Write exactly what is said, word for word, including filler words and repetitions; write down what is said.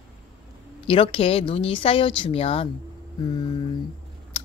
이렇게 눈이 쌓여주면 음,